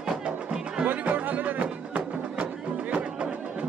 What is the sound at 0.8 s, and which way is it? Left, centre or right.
Music, right.